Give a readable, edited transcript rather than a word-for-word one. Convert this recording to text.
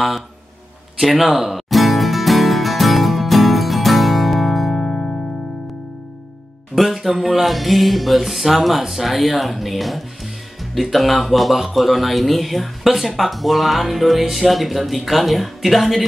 Channel. Bertemu lagi bersama saya nih ya. Di tengah wabah corona ini ya, persepak bolaan Indonesia diberhentikan ya. Tidak hanya di